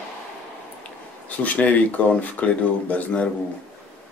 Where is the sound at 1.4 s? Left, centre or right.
Left.